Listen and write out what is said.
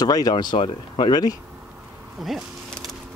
The radar inside it. Right, you ready? I'm here.